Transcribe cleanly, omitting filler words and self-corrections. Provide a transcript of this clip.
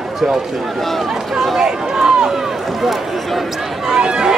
Tell to.